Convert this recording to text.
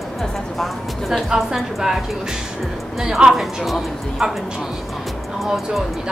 那38， 38，这个10，那就二分之一，二分之一。然后就你。